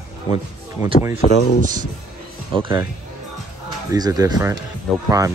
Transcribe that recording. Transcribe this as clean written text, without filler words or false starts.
120 for those. Okay. These are different. No Prime.